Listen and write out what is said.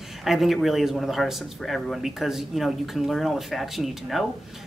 I think it really is one of the hardest steps for everyone because, you know, you can learn all the facts you need to know,